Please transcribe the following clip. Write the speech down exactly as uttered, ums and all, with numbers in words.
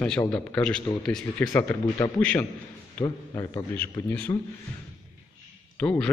Сначала, да, покажи, что вот если фиксатор будет опущен, то, давай поближе поднесу, то уже.